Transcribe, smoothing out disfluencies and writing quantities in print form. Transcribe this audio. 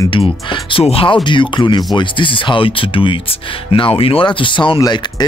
Do. So how do you clone a voice? This is how to do it. Now, in order to sound like